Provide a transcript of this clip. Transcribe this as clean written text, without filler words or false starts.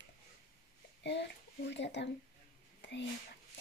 Ir uždedam. Tai va.